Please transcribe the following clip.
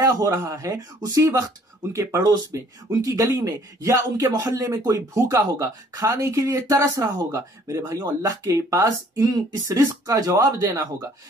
हो रहा है, उसी वक्त उनके पड़ोस में, उनकी गली में या उनके मोहल्ले में कोई भूखा होगा, खाने के लिए तरस रहा होगा। मेरे भाइयों, अल्लाह के पास इस रिज़्क का जवाब देना होगा।